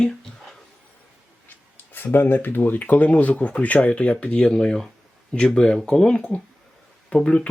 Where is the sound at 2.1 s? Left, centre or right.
Left.